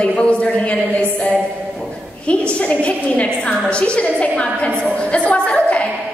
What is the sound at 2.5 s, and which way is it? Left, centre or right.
A woman's voice, left.